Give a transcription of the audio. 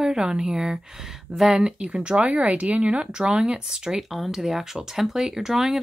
On here, then you can draw your idea, and you're not drawing it straight onto the actual template. You're drawing it